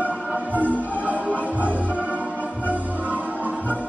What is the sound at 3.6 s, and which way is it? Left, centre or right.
Music, left.